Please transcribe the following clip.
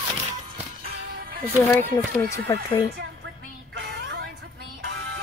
This is Hurricane of 22 Part 3.